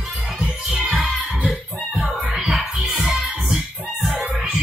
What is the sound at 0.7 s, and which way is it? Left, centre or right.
Music, centre.